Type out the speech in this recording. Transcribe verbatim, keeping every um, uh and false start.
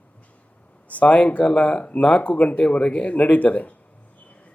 ಸಾಯಂಕಾಲ ನಾಲ್ಕು ಗಂಟೆವರೆಗೆ ನಡೀತದೆ.